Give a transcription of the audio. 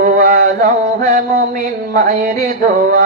দোয়া লও হে মুমিন মায়ের দোয়া।